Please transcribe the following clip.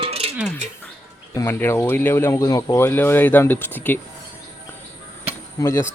വണ്ടിയുടെ oil level നമുക്ക് നോക്കാം. ഓയിൽ ലെവൽ ഇതാണ് ഡിപ്സ്റ്റിക്ക്. നമ്മൾ ജസ്റ്റ്.